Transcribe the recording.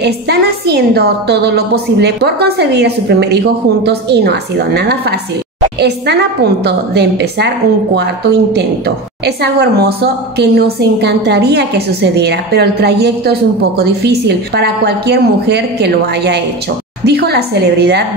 Están haciendo todo lo posible por concebir a su primer hijo juntos y no ha sido nada fácil. Están a punto de empezar un cuarto intento. Es algo hermoso que nos encantaría que sucediera, pero el trayecto es un poco difícil para cualquier mujer que lo haya hecho, dijo la celebridad.